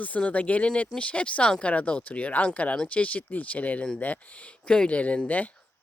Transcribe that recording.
Da gelin etmiş. Hepsi Ankara'da oturuyor. Ankara'nın çeşitli ilçelerinde, köylerinde.